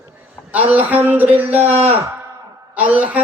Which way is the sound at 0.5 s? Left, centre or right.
Right.